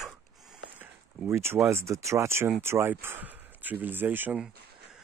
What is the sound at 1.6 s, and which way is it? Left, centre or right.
Speech, right.